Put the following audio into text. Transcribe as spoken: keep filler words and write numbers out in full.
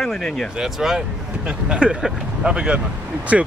Island in you. That's right. Have a good one. You too.